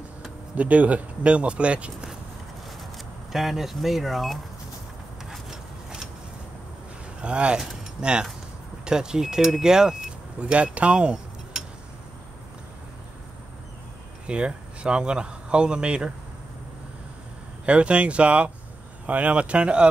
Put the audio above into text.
The Dumaflex. Turn this meter on. Alright, now we touch these two together, we got tone here. So I'm going to hold the meter. Everything's off. Alright, now I'm going to turn the